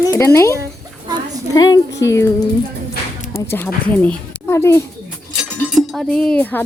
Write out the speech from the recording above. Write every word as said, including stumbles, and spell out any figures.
এটা নেই? Thank you. আমি একটু হাত ধুয়ে নিই। আরে আরে, হাত।